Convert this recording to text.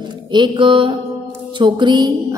એક છોકરી.